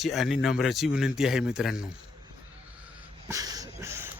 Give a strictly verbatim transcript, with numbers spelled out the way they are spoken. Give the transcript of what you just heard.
आणि नम्राची विनंती आहे मित्रांनो.